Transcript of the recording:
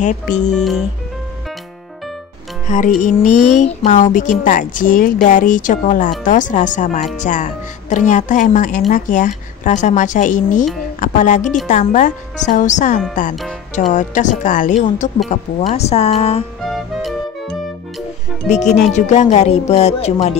Happy. Hari ini mau bikin takjil dari Chocolatos rasa matcha. Ternyata emang enak ya rasa matcha ini, apalagi ditambah saus santan. Cocok sekali untuk buka puasa. Bikinnya juga nggak ribet, cuma di